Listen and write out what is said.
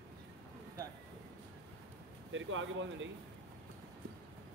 तेरे को आगे बॉल मिलेगी।